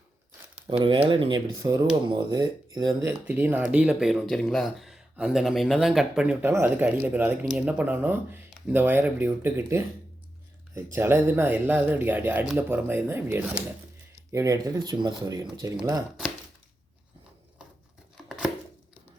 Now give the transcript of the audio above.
ஒரு வேளை நீங்கள் இப்படி சொருவும் போது இது வந்து திடீர்னு அடியில் போயிடும், சரிங்களா? அந்த நம்ம என்ன தான் கட் பண்ணி விட்டாலும் அதுக்கு அடியில் போயிடும். அதுக்கு நீங்கள் என்ன பண்ணணும், இந்த ஒயரை இப்படி விட்டுக்கிட்டு சில இதுனா எல்லா இதுவும் இப்படி அடியில் போகிற மாதிரி இருந்தால் இப்படி எடுத்துருங்க. இப்படி எடுத்துகிட்டு சும்மா சொரியணும், சரிங்களா?